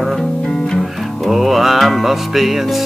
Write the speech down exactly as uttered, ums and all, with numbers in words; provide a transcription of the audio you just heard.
Oh, I must be insane.